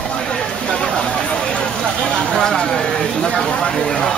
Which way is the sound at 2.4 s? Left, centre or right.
Centre.